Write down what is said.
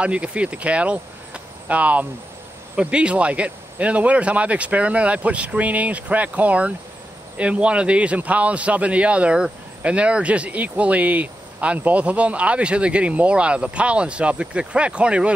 You can feed it to cattle. But bees like it. And in the wintertime, I've experimented. I put screenings, cracked corn in one of these and pollen sub in the other, and they're just equally on both of them. Obviously, they're getting more out of the pollen sub. The cracked corn, they really